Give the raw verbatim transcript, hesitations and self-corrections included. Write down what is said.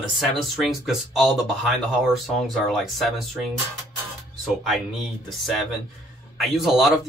The seven strings, because all the Behind the Holler songs are like seven strings, so I need the seven. I use a lot of